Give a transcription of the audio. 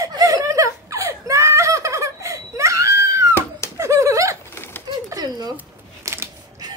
না না না জন্য।